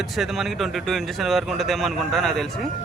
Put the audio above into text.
అయితే మనకి 22 ఇంచెస్ వరకు ఉంటుందేమో అనుకుంటా నాకు తెలిసి.